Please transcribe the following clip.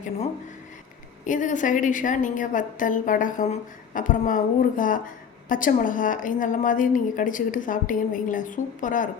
வைக்கணும். இதுக்கு சைடிஷ்ஷாக நீங்கள் வத்தல், வடகம், அப்புறமா ஊறுகாய், பச்சை மிளகா இந்த மாதிரி நீங்கள் கடிச்சிக்கிட்டு சாப்பிட்டீங்கன்னு வைங்களேன், சூப்பராக இருக்கும்.